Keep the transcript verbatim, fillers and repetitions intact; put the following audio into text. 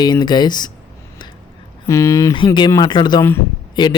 అయింది గైస్. ఇంకేం మాట్లాడదాం? ఏంటి?